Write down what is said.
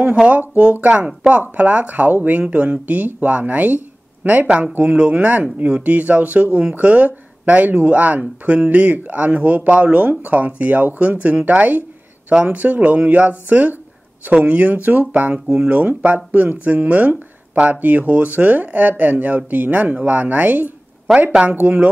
ႁေႃးၵူဝ်းၵၢင်ႉ ပွၵ်ႉၽြႃးၶၢဝ် ဝဵင်းတူၼ်ႈတီး ဝႃႈၼႆ။ ၼႂ်းပၢင်ၵုမ်လူင်ၼၼ်ႉ ယူႇတီႈၸဝ်ႈသိုၵ်းဢုမ်ႈၶိူဝ်း လႆႈလူဢၢၼ်ႇၽိုၼ်လိၵ်ႈ ဢၼ်ႁူဝ်ပဝ်ႈလူင် ၶွင်ႇသီႇဢဝ်ၶိုၼ်းၸိုင်ႈတႆး ၸွမ်သိုၵ်းလူင်ယွတ်ႈသိုၵ်း သူင်ႇယိုၼ်ႈၸူးပၢင်ၵုမ်လူင် ပတ်းပိုၼ်ႉၸိုင်ႈမိူင်း ပႃႇတီႇႁူဝ်သိူဝ် SNLD ၼၼ်ႉ ဝႃႈၼႆ။ ဝၢႆးပၢင်ၵုမ်လူင်